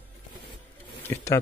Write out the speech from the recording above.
Está